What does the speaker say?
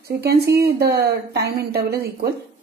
So you can see the time interval is equal.